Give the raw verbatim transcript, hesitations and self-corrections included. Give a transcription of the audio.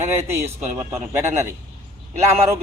ভেটেনারিতে use করে বর্তমানে veterinary. এগুলো আমারও।